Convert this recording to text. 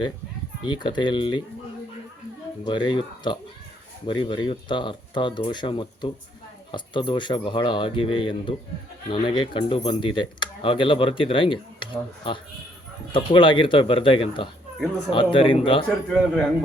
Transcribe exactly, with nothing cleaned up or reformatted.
ಈ ಕಥೆಯಲ್ಲಿ ಬರೆಯುತ್ತಾ ಬರಿ ಬರೆಯುತ್ತಾ ಅರ್ಥ ದೋಷ ಮತ್ತು ಹಸ್ತದೋಷ ಬಹಳ ಆಗಿವೆ ಎಂದು ನನಗೆ ಕಂಡುಬಂದಿದೆ. ಹಾಗೆಲ್ಲ ಬರ್ತಿದ್ರ ಹಿಂಗೆ? ಆ, ತಪ್ಪುಗಳಾಗಿರ್ತವೆ ಬರ್ದಾಗಂತ. ಇಲ್ಲ ಸರ್. ಆದ್ದರಿಂದ ಅಕ್ಷರ ತಿಳಿಯಲ್ರಿ ಹಂಗೆ.